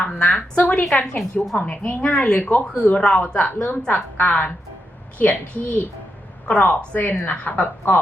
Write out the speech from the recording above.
ำนะ ซึ่งวิธีการเขียนคิ้วของเนี่ยง่าย ๆ เลยก็คือเราจะเริ่มจากการ เขียนที่ กรอบเส้นนะคะ แบบกรอบ